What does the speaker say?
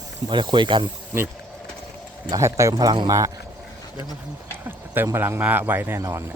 มาจะคุยกันนี่ เดี๋ยวให้เติมพลังม้า เติมพลังม้าไว้แน่นอนเนี่ย